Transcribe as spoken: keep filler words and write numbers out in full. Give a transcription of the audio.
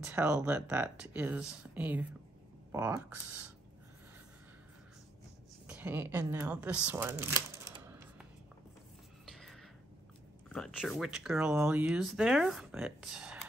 Tell that that is a box. Okay, and now this one. I'm not sure which girl I'll use there, but.